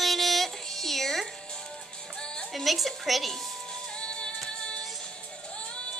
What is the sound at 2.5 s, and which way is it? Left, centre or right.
Speech, centre.